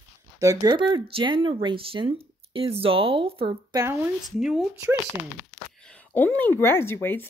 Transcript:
The Gerber generation is all for balanced nutrition. Only graduates